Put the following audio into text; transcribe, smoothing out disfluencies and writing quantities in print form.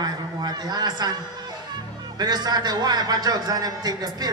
Even more, you understand? But you start to wipe for drugs and them thing, the pill.